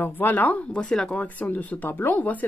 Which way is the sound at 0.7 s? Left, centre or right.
Centre.